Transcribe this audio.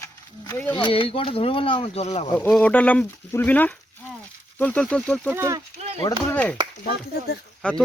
এই কটা ধরে বলে আমার জল লাগবে। ওটার নাম তুলবি না? তোল তোল তোল তোল তোল তোল। ওটা তুলবে? হ্যাঁ।